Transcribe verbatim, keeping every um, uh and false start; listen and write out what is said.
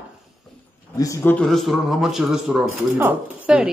This you go to restaurant, how much a restaurant? twenty baht? Oh, thirty.